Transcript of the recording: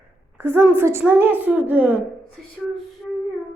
Kızım saçına niye sürdün? Saçımı sürmüyor.